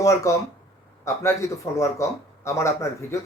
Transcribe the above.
Follower কম, আপনার যেহেতু follower কম, আমার আপনার ভিডিও।